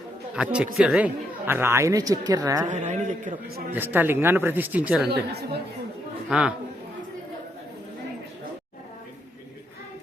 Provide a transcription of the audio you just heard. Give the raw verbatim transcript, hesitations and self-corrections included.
ఆ చెక్కారే, ఆ రాయినే చెక్కారా? రాయిని చెక్కారు ఒక్కసారి. జస్ట్ ఆ లింగాన్ని ప్రతిష్ఠించారు అంతే. ఆ.